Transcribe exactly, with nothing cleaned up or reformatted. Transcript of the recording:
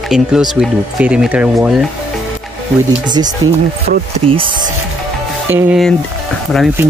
Enclosed with perimeter wall with existing fruit trees and maraming pinya.